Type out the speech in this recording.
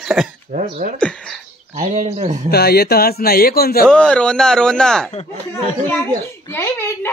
ये तो हंसना, ये कौन सा? ओ रोना रोना.